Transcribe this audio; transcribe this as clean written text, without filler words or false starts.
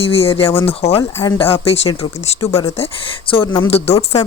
TV area, ಒಂದು hall and patient room, ಇದಿಷ್ಟು ಬರುತ್ತೆ. ಸೊ ನಮ್ಮದು ದೊಡ್ಡ ಫ್ಯಾಮಿಲಿ.